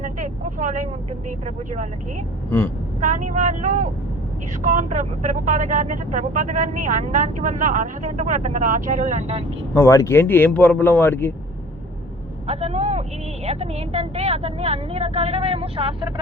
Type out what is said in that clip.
అంటే ఎక్కువ ఫాలోయింగ్ ఉంటుంది ప్రభుజీ వాళ్ళకి. కానీ వాళ్ళు ఇస్కాన్ ప్రభుపాద గారిని, అసలు ప్రభుపాద గారిని అనడానికి వల్ల అర్హత ఏంటో కూడా అర్థం కదా ఆచార్యులు అనడానికి. వాడికి ఏంటి, ఏం ప్రాబ్లం వాడికి? అతను ఏంటంటే అతన్ని అన్ని రకాలుగా మేము శాస్త్ర.